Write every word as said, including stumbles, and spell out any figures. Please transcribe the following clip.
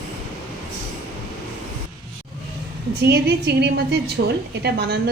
ঝিঙে দিয়ে চিংড়ি মাছের ঝোল এটা বানানোর।